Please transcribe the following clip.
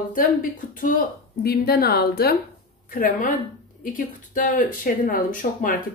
Aldım. Bir kutu BİM'den aldım krema. İki kutu da şeyden aldım. Şok Market.